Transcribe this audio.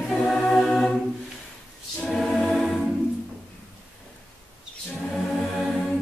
Csend. Csend.